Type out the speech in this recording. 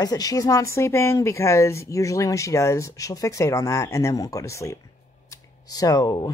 That she's not sleeping, because usually when she does, she'll fixate on that and then won't go to sleep. So.